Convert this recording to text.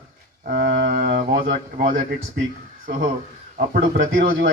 was at its peak. So అప్పుడు ప్రతిరోజు.